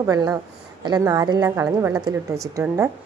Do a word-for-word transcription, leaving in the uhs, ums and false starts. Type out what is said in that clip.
വെള്ളം അല്ല നാരെല്ലാം കളഞ്ഞ് വെള്ളത്തിലിട്ട് വെച്ചിട്ടുണ്ട്.